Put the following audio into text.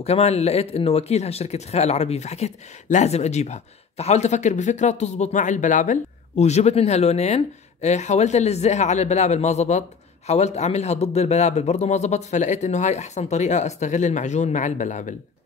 وكمان لقيت انه وكيلها شركة الخاء العربية، فحكيت لازم اجيبها. فحاولت أفكر بفكره تزبط مع البلابل وجبت منها لونين. حاولت الزقها على البلابل ما زبط، حاولت اعملها ضد البلابل برضه ما زبط، فلقيت انه هاي أحسن طريقه استغل المعجون مع البلابل.